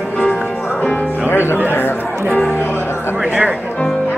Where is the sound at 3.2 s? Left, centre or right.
Right.